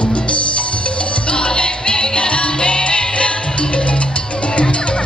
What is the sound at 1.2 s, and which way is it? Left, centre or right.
Music, left.